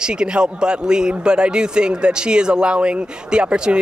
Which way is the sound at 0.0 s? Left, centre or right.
Right.